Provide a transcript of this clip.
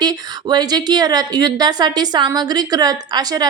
वैद्यकीय रथ, युद्धासाठी सामग्रिक रथ असे.